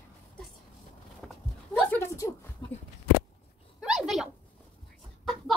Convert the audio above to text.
Dusty. What's your dusty too? You're in the video.